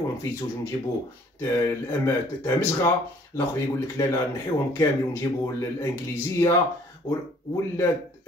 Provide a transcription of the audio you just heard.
في زوج ونجيبوا تامزغه، الآخر يقول لك لا لا نحيوهم كامل ونجيبوا الإنجليزية ولا.